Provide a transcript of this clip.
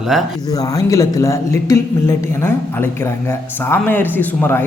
இது ஆங்கிலத்தில் little millet என அழைக்கிறாங்க. சாமை அரிசி சுமார்